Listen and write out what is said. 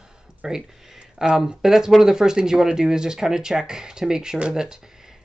Right? But that's one of the first things you want to do is just kind of check to make sure that